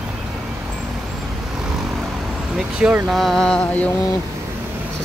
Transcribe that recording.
Make sure na yung